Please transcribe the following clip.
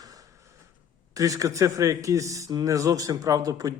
Трішки цифри якісь не зовсім правдоподібні.